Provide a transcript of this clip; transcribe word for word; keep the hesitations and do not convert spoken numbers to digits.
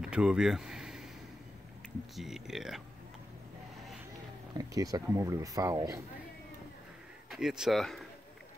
The two of you. Yeah. In case I come over to the fowl. It's a.